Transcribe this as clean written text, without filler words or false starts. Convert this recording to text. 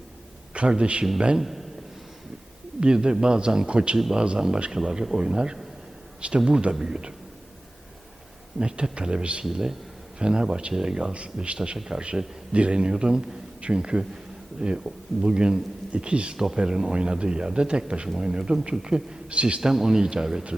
Kardeşim ben, bir de bazen Koçi, bazen başkaları oynar. İşte burada büyüdüm. Mektep talebesiyle Fenerbahçe'ye, Beşiktaş'a karşı direniyordum. Çünkü bugün iki stoperin oynadığı yerde tek başıma oynuyordum. Çünkü sistem onu icap ettiriyor.